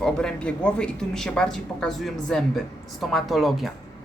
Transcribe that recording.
W obrębie głowy i tu mi się bardziej pokazują zęby. Stomatologia.